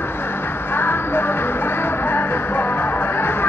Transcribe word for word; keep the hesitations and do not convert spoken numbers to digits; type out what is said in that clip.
I know we'll have a ball.